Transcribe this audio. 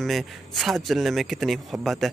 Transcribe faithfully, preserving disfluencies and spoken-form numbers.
में साथ चलने में कितनी मोहब्बत है।